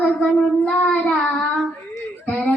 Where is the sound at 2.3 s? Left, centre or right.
Left.